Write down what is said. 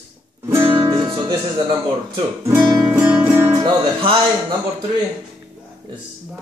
So this is the number 2. Now the high number 3 is.